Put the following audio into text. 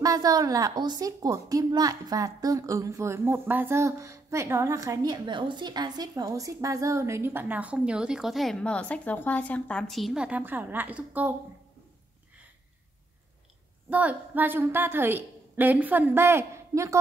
Bazơ là oxit của kim loại và tương ứng với một bazơ. Vậy đó là khái niệm về oxit axit và oxit bazơ. Nếu như bạn nào không nhớ thì có thể mở sách giáo khoa trang 89 và tham khảo lại giúp cô. Rồi, và chúng ta thấy đến phần B, như cô.